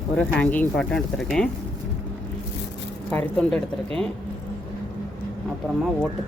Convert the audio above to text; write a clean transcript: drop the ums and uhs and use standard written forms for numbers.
ஒரு ஹேங்கிங் பாட்டும் எடுத்திருக்கேன். கறித்துண்டு எடுத்திருக்கேன். அப்புறமா ஓட்டு.